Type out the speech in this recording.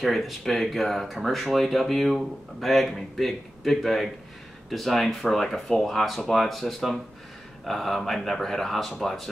Carry this big commercial AW bag. I mean, big, big bag designed for like a full Hasselblad system. I never had a Hasselblad.